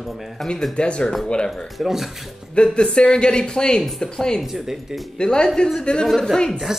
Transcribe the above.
Man. I mean the desert or whatever. They don't live. The Serengeti Plains, the plains. Dude, they live in the plains.